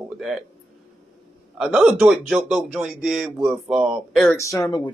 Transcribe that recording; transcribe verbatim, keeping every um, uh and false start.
With that. Another dope, dope joint he did with uh, Erick Sermon, which